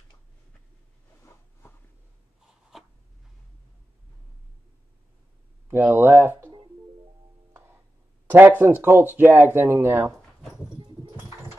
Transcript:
Got a left. Texans, Colts, Jags ending now.